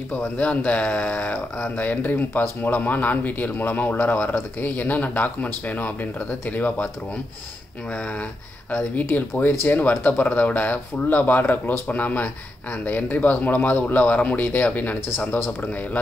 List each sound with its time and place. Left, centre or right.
0.1 s speech: left
8.7 s speech: left